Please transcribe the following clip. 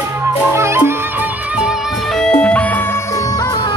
(no speech)